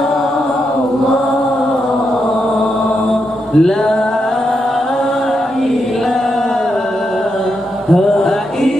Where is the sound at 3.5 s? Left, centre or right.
Centre.